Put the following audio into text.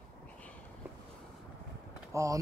Oh,